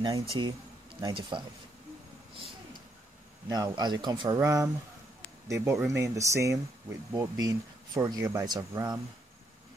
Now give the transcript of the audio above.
90, 95. Now, as it comes for RAM, they both remain the same, with both being 4 gigabytes of RAM.